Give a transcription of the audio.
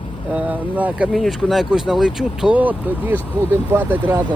На камінючку на якусь налечу, то тоді ж будемо падати разом.